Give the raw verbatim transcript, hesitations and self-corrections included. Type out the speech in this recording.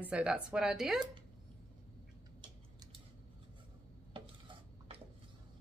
So that's what I did.